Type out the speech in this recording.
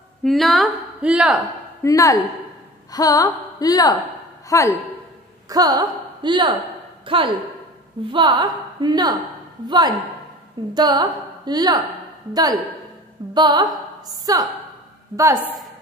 न ल नल, ह ल हल, ख ल खल, व न one, the ल दल, ब स बस।